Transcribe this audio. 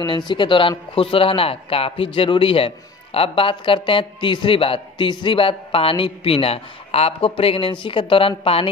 Pregnancy के दौरान खुश रहना काफ़ी ज़रूरी है। अब बात करते हैं तीसरी बात। तीसरी बात, पानी पीना। आपको प्रेगनेंसी के दौरान पानी।